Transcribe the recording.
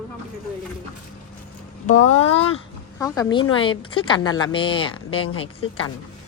เฮามีแต่หน่วยเล็ก บ่ เฮาก็มีหน่วยคือกันนั่นล่ะแม่ แบ่งให้คือกัน